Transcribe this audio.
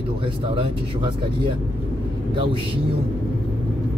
Do restaurante Churrascaria Gauchinho.